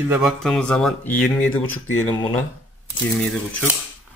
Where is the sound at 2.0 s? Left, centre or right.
Centre.